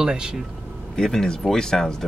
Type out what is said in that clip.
Bless you. Even his voice sounds different.